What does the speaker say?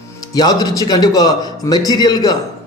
యాదృచ్ఛిక అంటే ఒక మెటీరియల్గా.